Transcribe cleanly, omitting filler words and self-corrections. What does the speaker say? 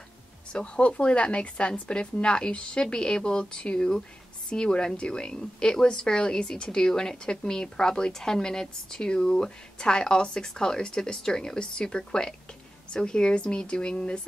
So hopefully that makes sense, but if not, you should be able to see what I'm doing. It was fairly easy to do, and it took me probably 10 minutes to tie all 6 colors to the string. It was super quick. So here's me doing this